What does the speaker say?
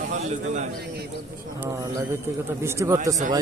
হ্যাঁ, লাইভে কি কথা, বৃষ্টি পড়তেছে ভাই।